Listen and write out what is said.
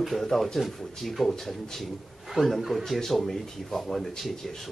得到政府机构陈情，不能够接受媒体访问的切结书。